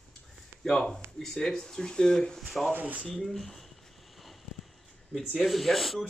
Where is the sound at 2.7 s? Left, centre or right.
Right.